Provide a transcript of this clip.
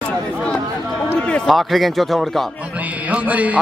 आखिरी गेंद चौथे ओवर का।